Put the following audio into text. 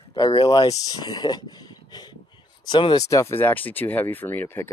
I realized some of this stuff is actually too heavy for me to pick